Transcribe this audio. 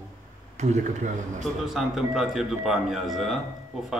puiul de căprioară noastră? Totul s-a întâmplat ieri după amiază. O